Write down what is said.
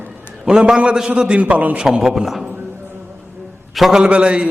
বললাম বাংলাদেশে তো দিন পালন সম্ভব না। সকালবেলায়।